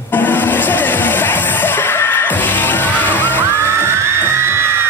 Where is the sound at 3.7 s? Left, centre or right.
Right.